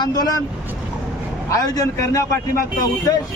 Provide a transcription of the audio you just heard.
आंदोलन आयोजन करण्यापाठीमागचा उद्देश.